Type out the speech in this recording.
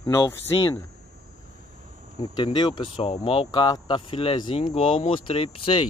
Na oficina. Entendeu, pessoal? Mas o carro tá filezinho igual eu mostrei pra vocês.